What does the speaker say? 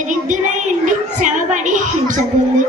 దరిద్రులై ఉండి శ్రమపడి హింస పొందు.